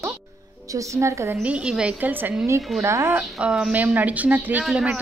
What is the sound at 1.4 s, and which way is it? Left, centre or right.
Speech, centre.